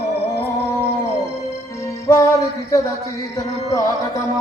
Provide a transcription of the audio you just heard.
వారికి చదచీతను ప్రాకటమ.